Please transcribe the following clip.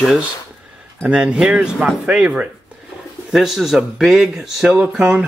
And then here's my favorite. This is a big silicone